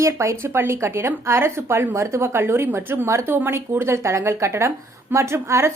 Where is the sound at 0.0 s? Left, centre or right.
Right.